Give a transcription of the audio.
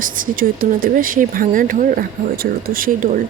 শ্রী চৈতন্যদেবের সেই ভাঙা ঢোল রাখা হয়েছিল। তো সেই ঢোল।